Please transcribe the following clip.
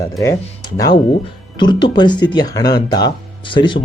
ನಾವು ತುರ್ತು ಪರಿಸ್ಥಿತಿಯ ಹಣ ಅಂತ ಸರಿಸುಮಾರು.